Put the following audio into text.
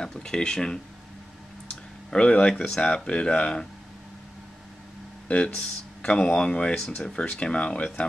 Application. I really like this app. It's come a long way since it first came out with how